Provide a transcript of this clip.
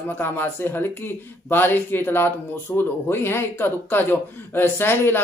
मकामात से हल्की बारिश की इत्तलात मौसूल हुई हैं। इक्का दुक्का जो सहली।